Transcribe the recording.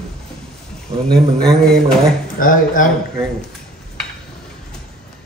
Rồi anh em mình ăn em rồi. Đây, ăn. Ăn.